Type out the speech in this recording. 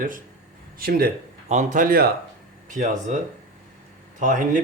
Şimdi Antalya piyazı, tahinli.